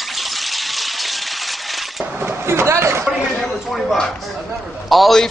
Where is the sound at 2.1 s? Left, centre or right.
Right.